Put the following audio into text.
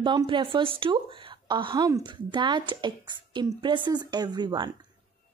Bump refers to a hump that impresses everyone.